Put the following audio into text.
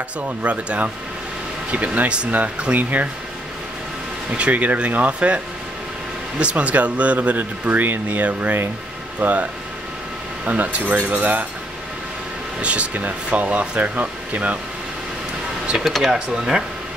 Axle and rub it down. Keep it nice and clean here. Make sure you get everything off it. This one's got a little bit of debris in the ring, but I'm not too worried about that. It's just gonna fall off there. Oh, came out. So you put the axle in there.